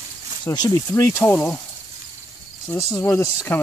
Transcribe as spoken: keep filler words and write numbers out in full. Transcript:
So there should be three total. So this is where this is coming.